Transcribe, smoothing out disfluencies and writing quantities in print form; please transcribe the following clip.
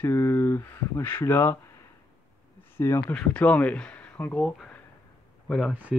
Moi je suis là, c'est un peu foutoir, mais en gros, voilà, c'est.